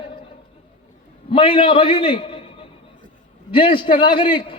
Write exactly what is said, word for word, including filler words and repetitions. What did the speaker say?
महिला भगिनी, ज्येष्ठ नागरिक.